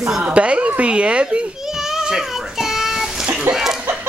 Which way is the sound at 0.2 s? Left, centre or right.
Right.